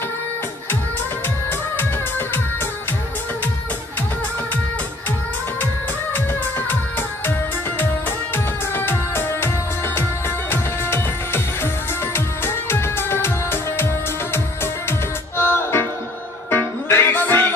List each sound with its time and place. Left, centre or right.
1.8 s music: left
6.7 s music of bollywood: left
8.7 s music: left
10.5 s music: left